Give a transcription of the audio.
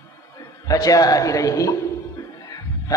فجاء إليه.